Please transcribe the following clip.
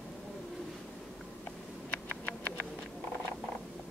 (no speech)